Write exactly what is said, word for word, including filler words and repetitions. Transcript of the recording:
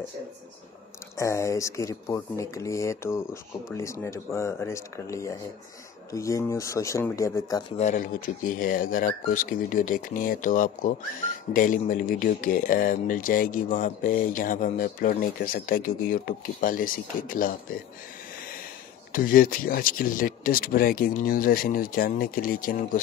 इसकी रिपोर्ट निकली है तो उसको पुलिस ने अरेस्ट कर लिया है। तो ये news social media पे काफ़ी वायरल हो चुकी है। अगर आपको इसकी वीडियो देखनी है तो आपको daily mail video के आ, मिल जाएगी वहाँ पे। यहाँ पे मैं अपलोड नहीं कर सकता क्योंकि यूट्यूब की पॉलिसी के ख़िलाफ़ है। तो ये थी आज की latest breaking news. ऐसी न्यूज़ जानने के लिए चैनल को।